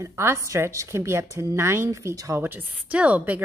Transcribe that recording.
An ostrich can be up to 9 feet tall, which is still bigger.